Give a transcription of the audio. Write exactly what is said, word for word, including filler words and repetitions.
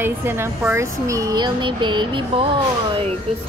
Guys, yan ang first meal ni baby boy. Gusto